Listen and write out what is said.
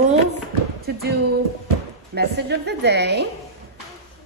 To do message of the day.